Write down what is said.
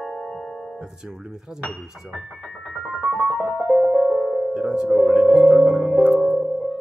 그래서 지금 울림이 사라진 거 보이시죠? 이런 식으로 울림이 조절 가능합니다.